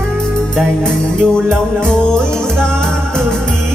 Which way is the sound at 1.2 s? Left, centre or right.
Centre.